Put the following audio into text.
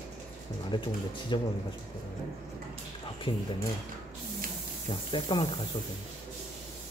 아래쪽은 이제 지저분하게 가셔도 돼요. 바퀴 때문에 그냥 새까맣게 가셔도 돼요.